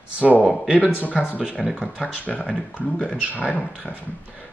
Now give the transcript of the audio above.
So, ebenso kannst du durch eine Kontaktsperre eine kluge Entscheidung treffen.